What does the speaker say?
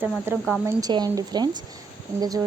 మాత్రం కామెంట్ చేయండి ఫ్రెండ్స్. ఇంకా.